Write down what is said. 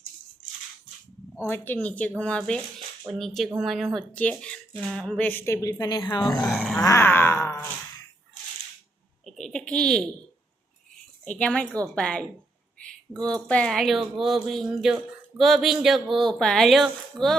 ও হচ্ছে নিচে ঘুমাবে, ও নিচে ঘুমানো হচ্ছে। বেশ টেবিল ফ্যানে হাওয়া। এটা এটা কি? এটা আমার গোপাল, গোপাল গোবিন্দ, গোবিন্দ গোপাল।